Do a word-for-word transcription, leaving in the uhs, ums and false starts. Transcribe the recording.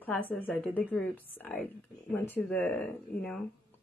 Classes, I did the groups, I went to the, you know,